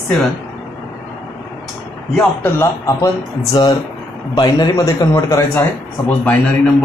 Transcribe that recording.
7 या ऑक्टलला आपण जर बायनरीमध्ये कन्वर्ट करायचं आहे, suppose binary number.